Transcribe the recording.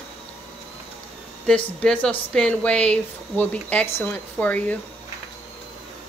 This Bizzle Spin Wave will be excellent for you.